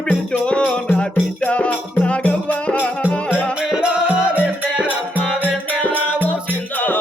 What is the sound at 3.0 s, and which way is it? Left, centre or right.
Music, centre.